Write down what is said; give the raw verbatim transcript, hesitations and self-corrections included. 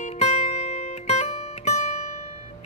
(no speech)